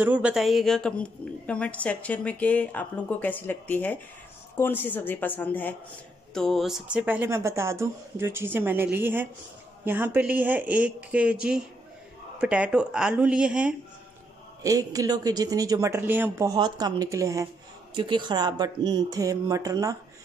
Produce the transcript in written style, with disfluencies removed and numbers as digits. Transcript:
ज़रूर बताइएगा comment section में कि आप लोगों को कैसी लगती है, कौन सी सब्ज़ी पसंद है। तो सबसे पहले मैं बता दूं जो चीज़ें मैंने ली है। यहाँ पे ली है 1 kg potato आलू लिए हैं, 1 किलो के जितनी जो मटर लिए हैं बहुत कम निकले हैं क्योंकि ख़राब थे मटर ना।